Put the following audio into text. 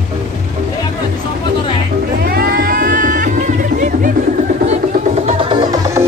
Aku lagi sapa to, Rek?